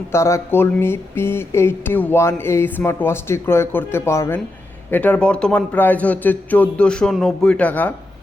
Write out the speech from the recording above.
তারা কলমি P81 এই স্মার্ট ওয়াচটি ক্রয় করতে পারবেন। এটার বর্তমান প্রাইস হচ্ছে 1490 টাকা।